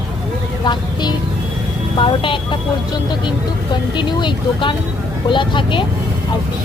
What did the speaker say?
রাত্রি 12টা 1টা পর্যন্ত কিন্তু কন্টিনিউ এই দোকান খোলা থাকে। আর।